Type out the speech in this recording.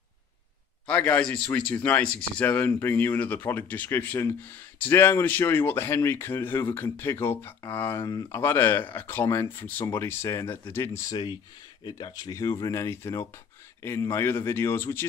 Hi guys, it's Sweet Tooth 1967 bringing you another product description. Today I'm going to show you what the Henry Hoover can pick up. I've had a comment from somebody saying that they didn't see it actually hoovering anything up in my other videos, which